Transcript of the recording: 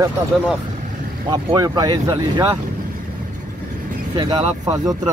Já tá dando um apoio para eles ali já. Chegar lá para fazer o